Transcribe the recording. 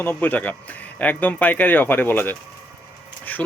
90 টাকা, একদম পাইকারি অফারে বলা যায়।